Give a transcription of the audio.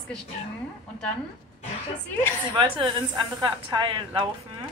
Gestiegen und dann sie? Sie wollte ins andere Abteil laufen.